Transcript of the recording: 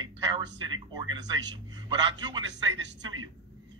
Parasitic organization. But I do want to say this to you.